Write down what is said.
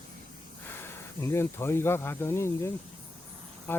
이젠 더위가 가더니 이젠.